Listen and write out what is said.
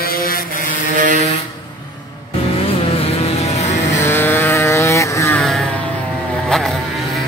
(no speech)